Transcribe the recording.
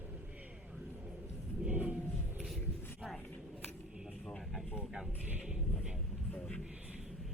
Thai โฟกัน เติม.